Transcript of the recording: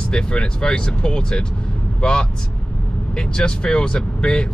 Stiffer and it's very supported, but it just feels a bit